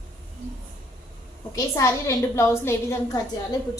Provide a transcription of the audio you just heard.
ఒకేసారి రెండు బ్లౌజులు ఏ విధంగా కట్ చేయాలో ఇప్పుడు.